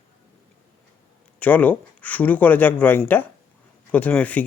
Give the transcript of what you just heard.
চলো শুরু করা যাক ড্রয়িংটা। প্রথমে।